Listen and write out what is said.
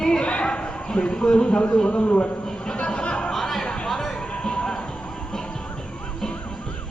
ถึงมือผู้สาประตูของตำรวจ